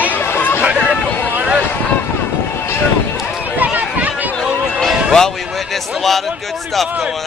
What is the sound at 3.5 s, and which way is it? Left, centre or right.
Run, right.